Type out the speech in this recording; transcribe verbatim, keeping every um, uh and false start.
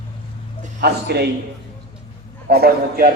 আজকের এই অবৈধ চেয়ার।